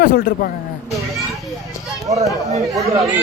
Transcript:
சொல்லிட்டு இருப்பாங்கங்க.